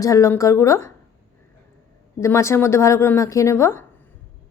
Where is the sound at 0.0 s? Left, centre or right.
Centre.